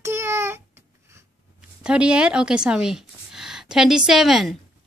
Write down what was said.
38. 38. Okay, sorry. 27.